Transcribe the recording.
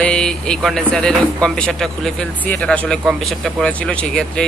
এই কন্ডেন্সারের কম্প্রেসারটা খুলে ফেলছি। এটার আসলে কম্প্রেসারটা পড়েছিল, সেক্ষেত্রে।